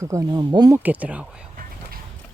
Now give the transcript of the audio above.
그거는 못 먹겠더라고요.